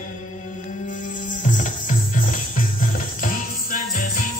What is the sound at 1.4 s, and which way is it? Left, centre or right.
Music, left.